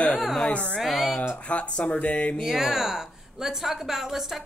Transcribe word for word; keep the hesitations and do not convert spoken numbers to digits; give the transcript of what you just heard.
A nice right. uh, hot summer day meal. Yeah. Let's talk about let's talk.